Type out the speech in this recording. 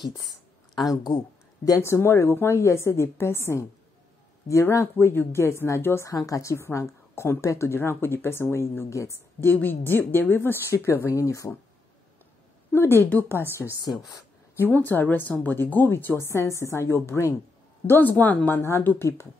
It and go. Then tomorrow you go come hear say the person, the rank wey you get na just handkerchief rank compared to the rank wey the person wey you no get. They will even strip you of your uniform. No dey do pass yourself. You want to arrest somebody, go with your senses and your brain. Don't go and manhandle people.